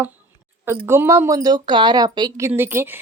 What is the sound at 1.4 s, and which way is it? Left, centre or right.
Speech, right.